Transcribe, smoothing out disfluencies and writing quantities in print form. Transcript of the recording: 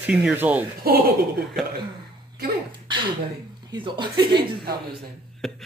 Years old. Oh, God. Come here. Come here, buddy. He's old. I don't know his name.